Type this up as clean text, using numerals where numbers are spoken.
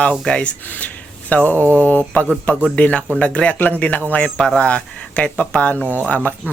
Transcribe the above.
Guys. So, pagod-pagod din ako. Nag-react lang din ako ngayon para kahit papano.